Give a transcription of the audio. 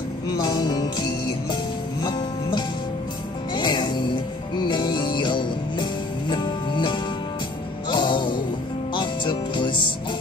Monkey, M, M, M, N, nail, N, N, N, O, octopus.